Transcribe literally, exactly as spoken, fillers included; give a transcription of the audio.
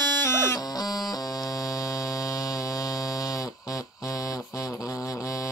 (no speech)